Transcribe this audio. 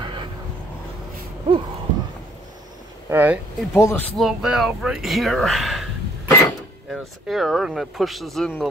Whew. All right, you pull this little valve right here, and it's air, and it pushes in the